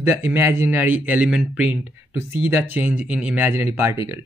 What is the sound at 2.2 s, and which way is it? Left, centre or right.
Speech, right.